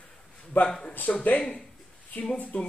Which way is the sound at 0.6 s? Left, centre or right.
Left.